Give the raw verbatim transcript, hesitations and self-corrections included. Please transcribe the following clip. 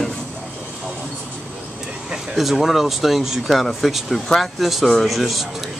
Is it one of those things you kind of fix through practice, or just?